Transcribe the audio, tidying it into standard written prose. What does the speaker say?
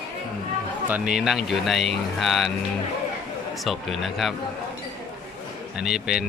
ตอนนี้นั่งอยู่ในงาน ศพอยู่นะครับ อันนี้เป็น